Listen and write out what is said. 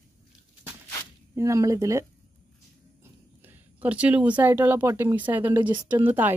ഇനി നമ്മളിതിൽ കുറച്ച് ലൂസായിട്ടുള്ള പോട്ടി മിക്സ് ആയതുകൊണ്ട് ജസ്റ്റ് ഒന്ന്